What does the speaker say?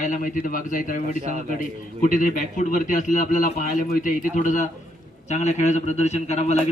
पाहायला मिळते. वाघजाई तळेवाडी संघाकडे कुठेतरी बॅकफूट वरती असलेलं आपल्याला पाहायला मिळते. इथे थोडंसं चांगल्या खेळाचं प्रदर्शन करावं लागेल.